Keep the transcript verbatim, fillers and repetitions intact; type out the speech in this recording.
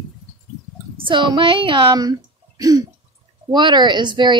So my um, water is very